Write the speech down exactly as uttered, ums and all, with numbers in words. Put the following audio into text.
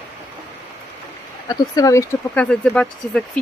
A tu chcę Wam jeszcze pokazać, zobaczcie, zakwitnie.